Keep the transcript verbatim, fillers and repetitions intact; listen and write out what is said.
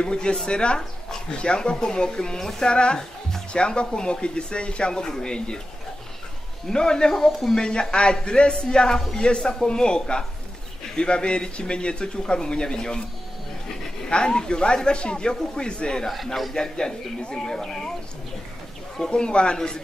Bugesera, cyangwa akomoka mu Mutara, cyangwa akomoka i Gisenyi cyangwa mu Ruhengeri. Noneho bo kumenya aderesi y'aho Yesu akomoka bibabera ikimenyetso cy'uko ari umunyabinyoma. Kandi ibyo bari bashingiye ku kwizera ntabwo byari byanditswe mu mizingo y'abahanuzi, kuko mu bahanuzi.